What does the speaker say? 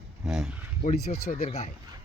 হ্যাঁ। পড়েছে হচ্ছে ওদের গায়ে।